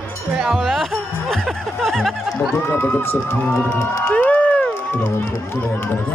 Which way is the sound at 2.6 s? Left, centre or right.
Left.